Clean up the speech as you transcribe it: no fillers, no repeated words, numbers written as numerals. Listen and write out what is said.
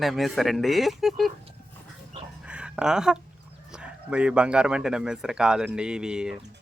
నమ్మేశారండి. ఈ బంగారం అంటే నమ్మేస్తారు కాదండి ఇవి.